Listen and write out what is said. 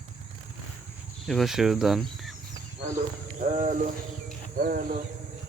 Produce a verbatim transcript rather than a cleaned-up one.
এপাশের ধান।